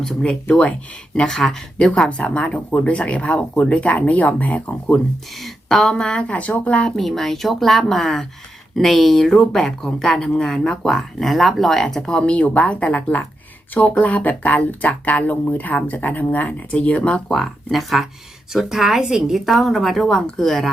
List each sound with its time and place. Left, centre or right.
0.0 s speech: centre
2.0 s speech: left
5.4 s speech: centre
6.9 s a woman's voice: centre; by 17.2 s left
17.2 s a woman's voice: centre